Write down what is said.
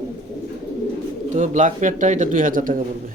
তো ব্ল্যাক পেয়ারটা এটা 2000 টাকা পড়বে।